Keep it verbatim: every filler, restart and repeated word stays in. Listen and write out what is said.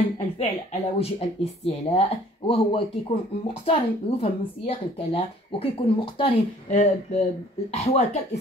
الفعل على وجه الاستعلاء، وهو كيكون مقترن، يفهم من سياق الكلام، وكيكون مقترن الأحوال.